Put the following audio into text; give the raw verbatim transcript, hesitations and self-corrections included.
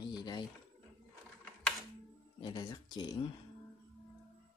Cái gì đây? Đây là giắc chuyển.